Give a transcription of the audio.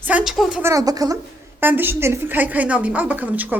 Sen çikolataları al bakalım. Ben de şimdi Elif'in kaykayını alayım. Al bakalım çikolata.